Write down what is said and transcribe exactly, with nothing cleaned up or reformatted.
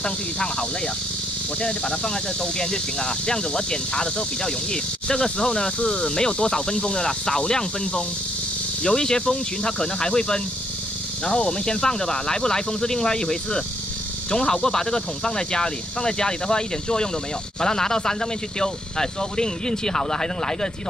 上去一趟好累啊！我现在就把它放在这周边就行了啊，这样子我检查的时候比较容易。这个时候呢是没有多少分蜂的了，少量分蜂，有一些蜂群它可能还会分。然后我们先放着吧，来不来蜂是另外一回事，总好过把这个桶放在家里，放在家里的话一点作用都没有。把它拿到山上面去丢，哎，说不定运气好了还能来个几桶。